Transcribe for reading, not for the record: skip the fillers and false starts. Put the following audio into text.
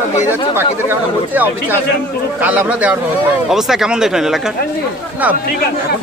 দিয়ে যাচ্ছি, বাকিদেরকে আমরা বলছি অফিসে আসুন, কাল আমরা দেওয়ার ব্যবস্থা করব। অবস্থা কেমন দেখলেন এলাকার? না, এখন।